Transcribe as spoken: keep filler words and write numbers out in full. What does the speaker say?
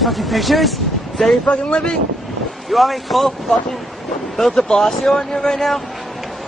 Fucking pictures? Is that your fucking living? You want me to call fucking Bill de Blasio on you right now?